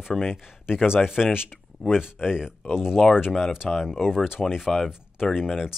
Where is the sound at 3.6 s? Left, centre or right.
Centre.